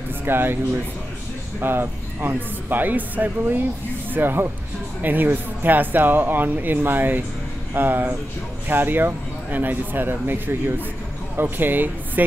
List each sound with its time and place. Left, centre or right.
0.2 s speech: right
1.6 s speech: right
11.5 s speech: right